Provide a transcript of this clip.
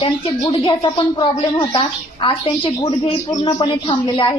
त्यांचे गुडघ्याचा पण प्रॉब्लेम होता, आज त्यांचे गुडघेही पूर्णपणे थांबलेले आहे.